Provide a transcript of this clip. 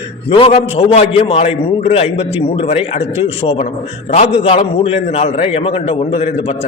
யோகம் சௌபாகியம் மாலை 3:53 வரை. அடுத்து சோபனம். ராகு காலம் 3லேருந்து 4:30, யமகண்டம் 9லேருந்து 10:30.